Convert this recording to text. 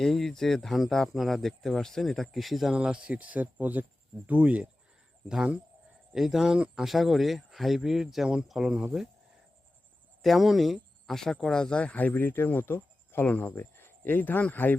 এই যে ধানটা আপনারা দেখতে পাচ্ছেন, এটা কৃষি জানালা সিডসের প্রজেক্ট 2-এর ধান। এই ধান আশা করি হাইব্রিড যেমন ফলন হবে, তেমনই আশা করা যায় হাইব্রিডের মতো ফলন হবে। এই ধান।